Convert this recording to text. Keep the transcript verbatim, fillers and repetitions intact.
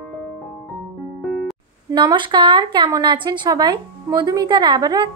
নমস্কার, কেমন আছেন সবাই? মধুমিতার আবারও।